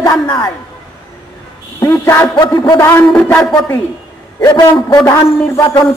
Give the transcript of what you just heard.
যান নাই। বিচারপতি, প্রধান বিচারপতি এবং প্রধান নির্বাচন।